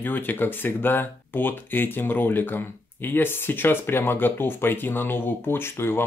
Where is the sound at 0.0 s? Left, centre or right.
Left.